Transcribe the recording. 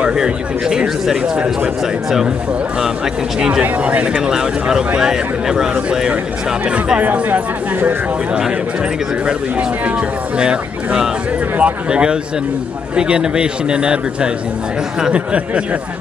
Here, you can change the settings for this website. So I can change it, I can allow it to autoplay, I can never autoplay, or I can stop anything with media, which I think is an incredibly useful feature. Yeah. There goes a big innovation in advertising there.